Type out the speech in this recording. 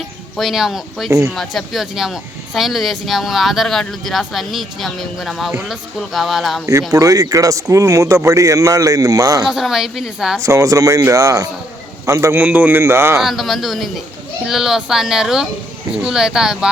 పోయినాము, పోయి చెప్పి వచ్చినాము, సైన్లు చేసినాము, ఆధార్ కార్డులు జిరాక్స్లు అన్నీ ఇచ్చినాము. మేము కూడా మా ఊర్లో స్కూల్ కావాలా. ఇప్పుడు ఇక్కడ స్కూల్ మూతపడి ఎన్నాళ్ళు అయిందమ్మా? సంవత్సరం అయిపోయింది సార్. సంవత్సరం అయిందా? అంతకుముందు ఉన్నిందా? అంతమంది ఉన్నింది. పిల్లలు వస్తా అన్నారు, స్కూల్ అయితే.